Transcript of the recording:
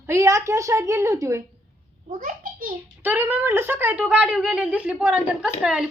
ही आखी शाळेत गेली होती वय? तरी मी म्हणलं सकाळी तू गाडीवर गेलेली दिसली पोरांच्या, कसं काय आली?